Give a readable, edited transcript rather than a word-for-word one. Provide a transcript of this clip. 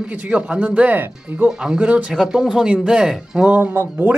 재밌게 즐겨봤는데 이거 안 그래도 제가 똥손인데 막 모래.